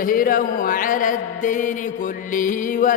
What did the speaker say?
ليظهره على الدين كله.